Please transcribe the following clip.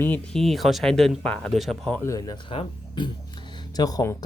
มีดที่เขาใช้เดินป่าโดยเฉพาะเลยนะครับ เจ้าของ